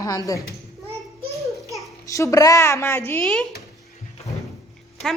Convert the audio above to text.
हा धर. शुभ्रा माझी. थांब.